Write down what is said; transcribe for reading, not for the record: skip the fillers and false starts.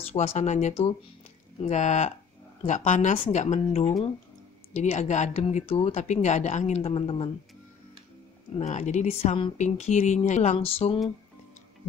Suasananya tuh nggak panas, nggak mendung, jadi agak adem gitu, tapi nggak ada angin teman-teman. Nah, jadi di samping kirinya langsung.